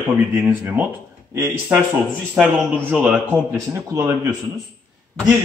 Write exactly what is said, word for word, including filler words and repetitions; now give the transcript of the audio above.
Yapabildiğiniz bir mod. E, ister soğutucu ister dondurucu olarak komplesini kullanabiliyorsunuz. Bir